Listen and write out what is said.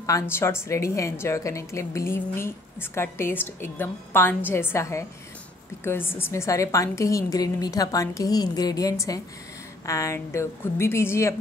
पान shots ready है enjoy करने के लिए। बिलीव मी, इसका टेस्ट एकदम पान जैसा है, because उसमें सारे पान के ही इंग्रेडिएंट, मीठा पान के ही इंग्रेडिएंट्स हैं। एंड खुद भी पीजिए।